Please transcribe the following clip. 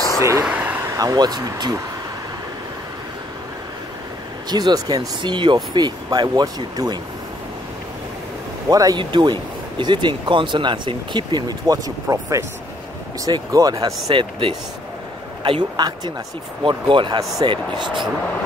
Say and what you do. Jesus can see your faith by what you're doing. What are you doing? Is it in consonance, in keeping with what you profess? You say, God has said this. Are you acting as if what God has said is true?